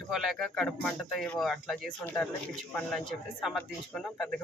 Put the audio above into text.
తట్టుకోలేక కడుపు మంటతో ఏవో అట్లా చేసి ఉంటారులే పిచ్చి పనులు అని చెప్పి సమర్థించుకున్నాం. పెద్దగా.